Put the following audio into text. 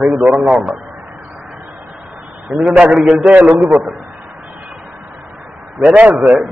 దూరంగా ఉండాలి, ఎందుకంటే అక్కడికి వెళ్తే లొంగిపోతాడు. వెరాజ్.